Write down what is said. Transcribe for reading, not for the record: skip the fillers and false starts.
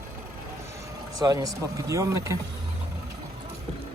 Задні склопідйомники.